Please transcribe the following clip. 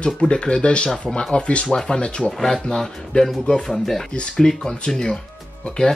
To put the credential for my office Wi-Fi network right now, then we'll go from there. It's click continue. Okay.